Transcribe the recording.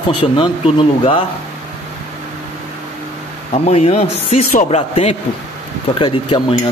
Funcionando, tudo no lugar. Amanhã, se sobrar tempo, que eu acredito que amanhã